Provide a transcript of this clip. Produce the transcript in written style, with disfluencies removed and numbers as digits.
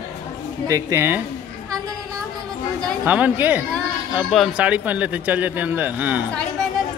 देखते हैं हमन के। अब हम साड़ी पहन लेते, चल जाते हैं अंदर। हाँ। साड़ी पहन।